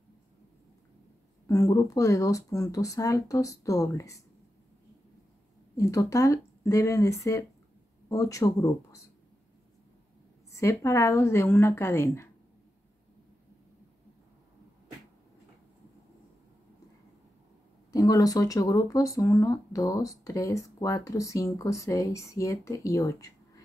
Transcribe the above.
Un grupo de 2 puntos altos dobles. En total deben de ser 8 grupos separados de una cadena. Tengo los 8 grupos, 1, 2, 3, 4, 5, 6, 7 y 8.